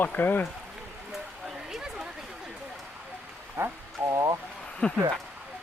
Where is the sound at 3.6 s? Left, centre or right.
Right.